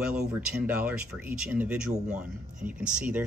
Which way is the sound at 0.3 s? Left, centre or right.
Centre.